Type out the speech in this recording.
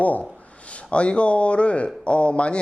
이거를 많이.